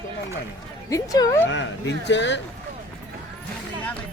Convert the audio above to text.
దించు. దించే.